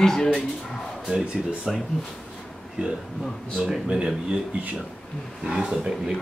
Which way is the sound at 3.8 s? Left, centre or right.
Centre.